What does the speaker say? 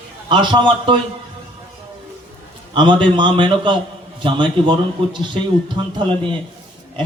আসা মাত্রই আমাদের মা মেনকা জামাইকে বরণ করছে সেই উত্থান থালা নিয়ে।